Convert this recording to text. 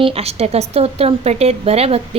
అష్టకస్తోత్రం పఠేద్ భరభక్తి.